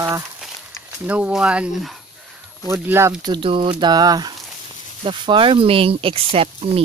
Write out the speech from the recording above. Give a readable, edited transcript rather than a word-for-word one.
No one would love to do the farming except me.